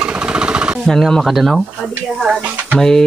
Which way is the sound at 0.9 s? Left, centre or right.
Centre.